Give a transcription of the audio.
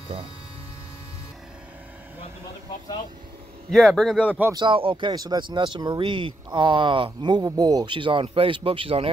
Okay. You want them other pups out? Yeah, bringing the other pups out. Okay, so that's Nessa Marie, Movable. She's on Facebook. She's on